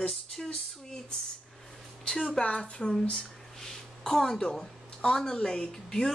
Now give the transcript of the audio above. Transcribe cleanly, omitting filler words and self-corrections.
There's two suites, two bathrooms, condo on the lake, beautiful.